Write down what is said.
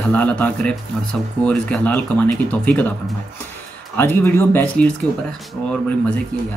हलाल अता करे और सबको रिज़्क़ हलाल कमाने की तौफ़ीक़ अता फरमाए। आज की वीडियो बैचलर्स के ऊपर है और बड़े मज़े की है यार।